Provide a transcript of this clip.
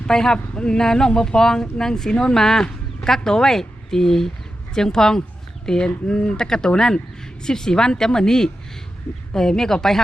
ไปฮับน้องบัวพอง นางศรีนวลมา กักตั๋วไว้ตี้เจียงพอง ตี้ตักกะโตนั้น 14 วัน แต่เมื่อนี้ แม่ก็ไปฮ